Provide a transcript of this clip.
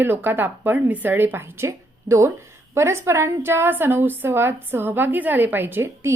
लोकात आपण मिसळले पाहिजे. 2. परस्परांच्या सणोत्सवात सहभागी झाले पाहिजे. 3.